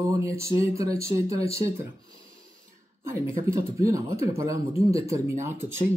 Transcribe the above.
eccetera, eccetera, eccetera. Ma mi è capitato più di una volta che parlavamo di un determinato centro.